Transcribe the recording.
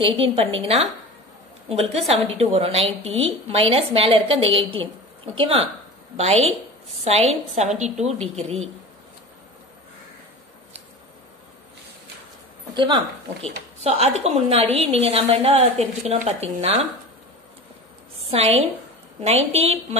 18 பண்ணீங்கன்னா உங்களுக்கு 72 வரும். 90 மைனஸ் மேலே இருக்க அந்த 18, ஓகேவா, by sine 72 degree. ஓகேவா? ஓகே. ஸோ அதுக்கு முன்னாடி நீங்க நம்ம என்ன தெரிஞ்சுக்கணும் பார்த்தீங்கன்னா, சைன் 90.